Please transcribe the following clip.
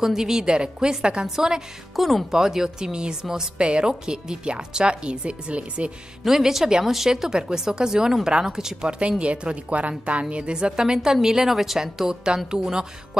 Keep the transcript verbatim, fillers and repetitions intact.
Condividere questa canzone con un po' di ottimismo. Spero che vi piaccia Easy Sleazy. Noi invece abbiamo scelto per questa occasione un brano che ci porta indietro di quaranta anni ed esattamente al millenovecentottantuno,